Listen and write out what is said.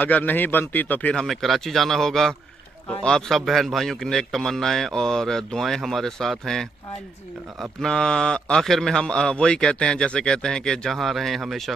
अगर नहीं बनती तो फिर हमें कराची जाना होगा। तो आप सब बहन भाइयों की नेक तमन्नाएं और दुआएं हमारे साथ हैं। अपना आखिर में हम वही कहते हैं जैसे कहते हैं कि जहां रहें हमेशा।